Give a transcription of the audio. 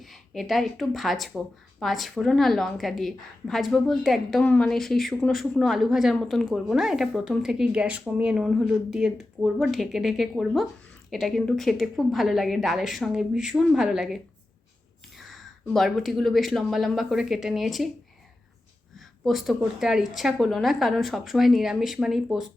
এটা একটু ভাজবো পাঁচ ফোড়ন আর লঙ্কা দিয়ে। ভাজবো বলতে একদম মানে সেই শুকনো শুকনো আলু ভাজার মতন করবো না, এটা প্রথম থেকেই গ্যাস কমিয়ে নুন হলুদ দিয়ে করবো, ঢেকে ঢেকে করব। এটা কিন্তু খেতে খুব ভালো লাগে, ডালের সঙ্গে ভীষণ ভালো লাগে। বরবটিগুলো বেশ লম্বা লম্বা করে কেটে নিয়েছি। পোস্ত করতে আর ইচ্ছা করলো না, কারণ সবসময় নিরামিষ মানেই পোস্ত।